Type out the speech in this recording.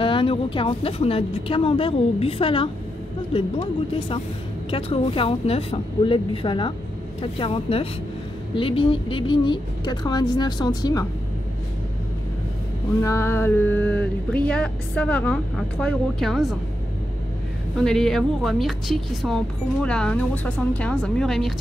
1,49 €, on a du camembert au Buffala. Oh, ça doit être bon à goûter ça. 4,49 € au lait de Buffala. 4,49 €. Les blinis, 99 centimes. On a du Bria Savarin à 3,15 €. On a les yaourts myrtille qui sont en promo là à 1,75 €. Mûr et myrtille.